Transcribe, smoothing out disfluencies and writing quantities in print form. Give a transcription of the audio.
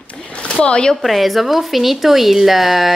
Poi ho preso, avevo finito il